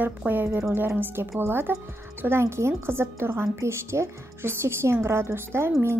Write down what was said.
Қоя берулеріңізге болады. Содан кейін қызып тұрған пеште 180 градуста мен.